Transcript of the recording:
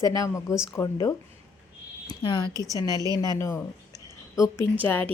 ಮುಗಿಸ್ಕೊಂಡು ಕಿಚನಲ್ಲಿ ನಾನು ಉಪ್ಪಿನ ಜಾಡಿ.